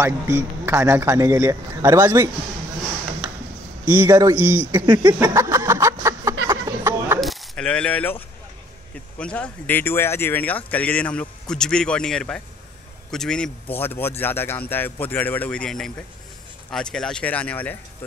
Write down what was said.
Party खाना खाने के लिए। अरबाज भाई ई करो ई। Hello hello hello, कौन सा डे 2 है आज इवेंट का। कल के दिन हम लोग कुछ भी रिकॉर्ड नहीं कर पाए, कुछ भी नहीं, बहुत बहुत ज़्यादा काम था, बहुत गड़बड़ हुई थी एंड टाइम पे। आज कैलाश खेर आने वाले हैं तो।